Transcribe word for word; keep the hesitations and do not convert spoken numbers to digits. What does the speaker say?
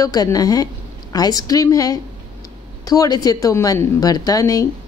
तो करना है, आइसक्रीम है, थोड़े से तो मन भरता नहीं।